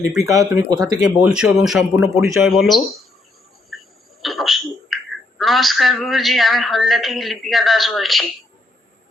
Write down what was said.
লিপিকা, তুমি কোথা থেকে বলছো এবং সম্পূর্ণ পরিচয় বলো। নমস্কার গুরুজি, আমি হলদিয়া থেকে লিপিকা দাস বলছি।